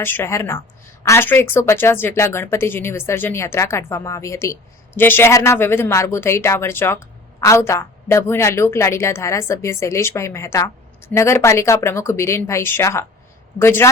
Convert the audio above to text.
શહેરના આશરે 150 જેટલા ગણપતિજીની વિસર્જન યાત્રા કાઢવામાં આવી હતી, જે શહેરના વિવિધ માર્ગો થઈ ટાવર ચોક આવતા ડભોઈના લોકલાડીલા ધારાસભ્ય શૈલેષભાઈ મહેતા, નગરપાલિકા પ્રમુખ બિરેનભાઈ શાહ, ગુજરાત.